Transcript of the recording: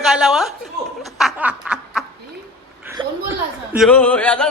काय लावा? कोण बोलला असं? यो याचा.